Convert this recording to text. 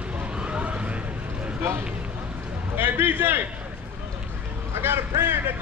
Hey, BJ, I got a parent that.